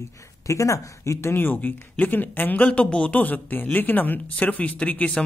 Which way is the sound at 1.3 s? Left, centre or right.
Left.